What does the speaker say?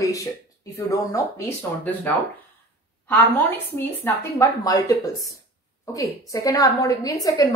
If you don't know, please note this down. Harmonics means nothing but multiples. Okay, second harmonic means second.